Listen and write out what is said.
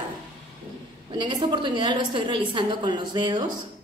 Bueno, en esta oportunidad lo estoy realizando con los dedos.